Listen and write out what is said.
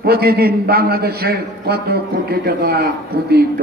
প্রতিদিন বাংলাদেশের কত কোটি টাকা ক্ষতি।